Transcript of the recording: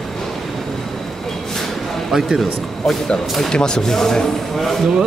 開いてるんですか？開いてたら。開いてますよね、今ね。